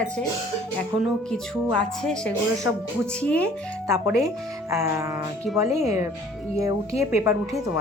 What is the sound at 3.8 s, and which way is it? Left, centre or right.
Speech, centre.